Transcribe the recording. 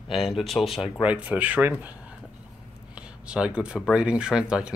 And it's also great for shrimp, so good for breeding shrimp. They can